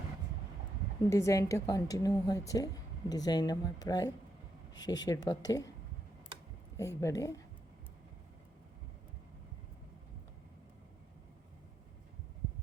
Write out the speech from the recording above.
ডিজাইনটা কন্টিনিউ হয়েছে, ডিজাইন আমার প্রায় শেষের পথে। এইবারে।